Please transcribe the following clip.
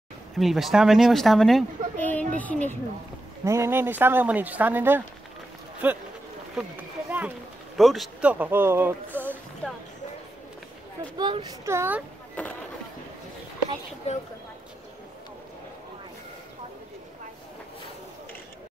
Emily, waar staan we nu? Waar staan we nu? In de Chinese muur. Nee, nee, nee, nee, staan we helemaal niet. We staan in de verboden stad. Verboden stad. Verboden stad. Hij is gebroken.